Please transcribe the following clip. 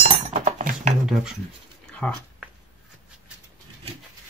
A small adaptation. Ha!